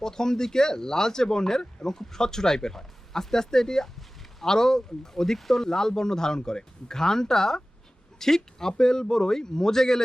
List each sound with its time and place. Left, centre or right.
0.0 s speech: centre